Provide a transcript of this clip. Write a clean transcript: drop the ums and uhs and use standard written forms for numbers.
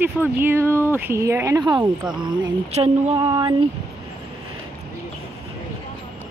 Beautiful view here in Hong Kong and Tsuen Wan.